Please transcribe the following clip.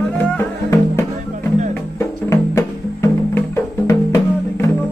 (no speech)